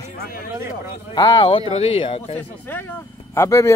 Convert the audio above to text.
Ah, otro día, ok. Ah, pues.